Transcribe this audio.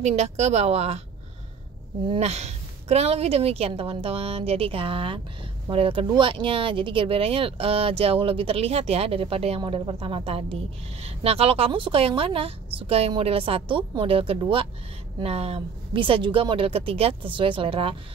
Pindah ke bawah. Nah, kurang lebih demikian teman-teman. Jadi kan model keduanya, jadi gerberanya jauh lebih terlihat ya daripada yang model pertama tadi. Nah, kalau kamu suka yang mana? Suka yang model satu, model kedua? Nah, bisa juga model ketiga sesuai selera.